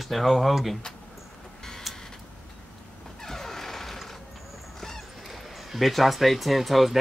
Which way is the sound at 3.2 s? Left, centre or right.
Centre.